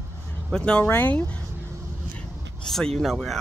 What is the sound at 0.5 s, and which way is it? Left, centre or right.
Speech, centre.